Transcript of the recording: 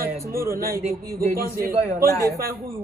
Tomorrow night you go come dey find who you.